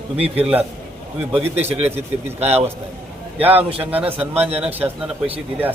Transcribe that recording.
तुम्ही फिरलात, तुम्ही बघितले सगळे शेतकरी काय अवस्था आहे. त्या अनुषंगानं सन्मानजनक शासनानं पैसे दिले.